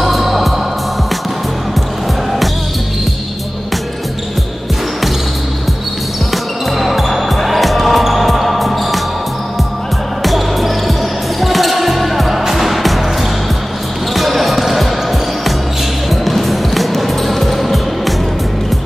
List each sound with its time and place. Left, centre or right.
0.0 s music: centre
6.3 s basketball bounce: centre
10.2 s music: centre
14.1 s basketball bounce: centre
16.1 s music: centre